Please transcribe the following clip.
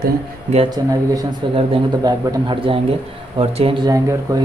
हैं। Gesture navigation पे कर देंगे तो बैक बटन हट जाएंगे और चेंज हो जाएंगे और कोई।